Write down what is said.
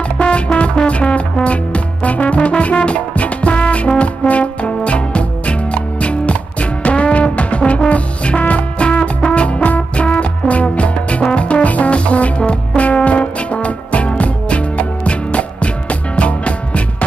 (no speech)